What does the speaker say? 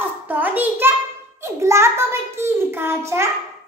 तो দীছে, এগুলা তবে কি লেখা আছে?